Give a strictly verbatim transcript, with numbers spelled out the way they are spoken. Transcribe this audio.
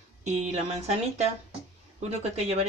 Y la manzanita. Lo único que hay que llevar.